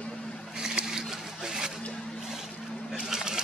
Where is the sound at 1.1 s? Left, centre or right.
Centre.